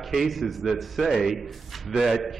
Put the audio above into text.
Cases that say that.